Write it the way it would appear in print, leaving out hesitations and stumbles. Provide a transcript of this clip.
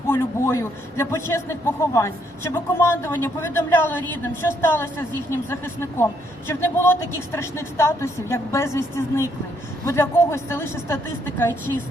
Полю бою, для почесних поховань, щоб командування повідомляло рідним, що сталося з їхнім захисником, щоб не було таких страшних статусів, як безвісті зниклий, бо для когось це лише статистика і числа.